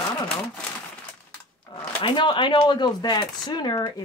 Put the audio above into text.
I don't know. I know it goes bad sooner.